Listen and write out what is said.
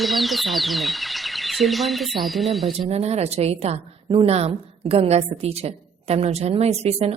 શીલવંત સાધુને. શીલવંત સાધુને ભજનના રચયિતાનું નામ ગંગાસતી છે. તેમનો જન્મ ઈસવીસન.